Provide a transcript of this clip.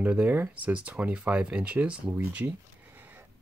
Under there, it says 25 inches, Luigi.